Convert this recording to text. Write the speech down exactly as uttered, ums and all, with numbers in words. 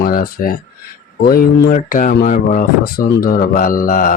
আছে, ওই উমরটা আমার বড় পছন্দর বা আল্লাহ।